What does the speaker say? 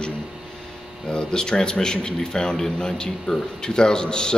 This transmission can be found in 2007.